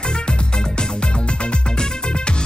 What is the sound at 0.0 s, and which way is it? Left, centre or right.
Music, left.